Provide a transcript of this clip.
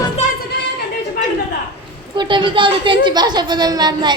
जायचं काय एका दिवशी भांडण? कुठं बी जाऊ दे, त्यांची भाषा बदलणार नाही.